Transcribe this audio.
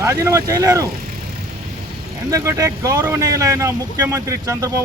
రాజీనామా చేయలేరు. ఎందుకంటే గౌరవనీయులైన ముఖ్యమంత్రి చంద్రబాబు.